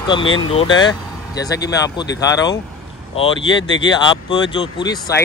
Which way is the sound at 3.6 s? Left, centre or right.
Left.